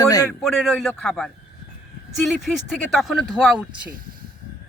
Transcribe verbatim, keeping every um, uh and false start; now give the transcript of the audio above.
পড়ে রইল খাবার। চিলি ফিশ থেকে তখনও ধোঁয়া উঠছে।